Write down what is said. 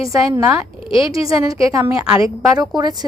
Design না, এই ডিজাইনের কেক আমি আরেকবারও করেছি।